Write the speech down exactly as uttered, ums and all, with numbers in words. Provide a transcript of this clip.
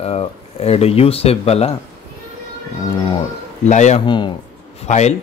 You shape वाला लाया हूँ फाइल।